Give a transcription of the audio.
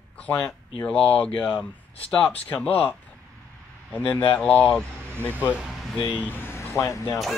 Clamp your log stops come up, and then that log, let me put the clamp down for